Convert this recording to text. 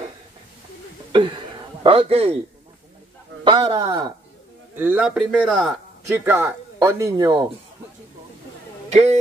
Ok. Para la primera chica o niño, ¿qué?